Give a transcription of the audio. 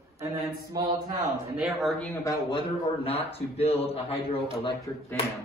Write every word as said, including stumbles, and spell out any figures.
And then small town, and they are arguing about whether or not to build a hydroelectric dam.